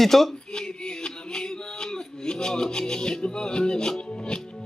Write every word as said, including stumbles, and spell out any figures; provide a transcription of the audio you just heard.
Tito.